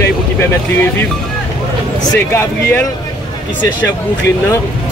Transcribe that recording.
Pou ki pèmèt li reviv. Se Gabriel ki se chèf Brooklyn nan.